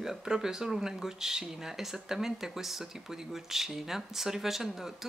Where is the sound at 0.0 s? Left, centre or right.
Centre.